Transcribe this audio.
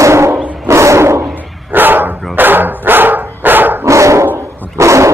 Fucking.